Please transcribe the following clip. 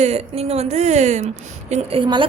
நீங்கள் வந்து மழை.